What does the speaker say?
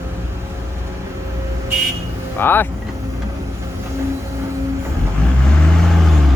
ไป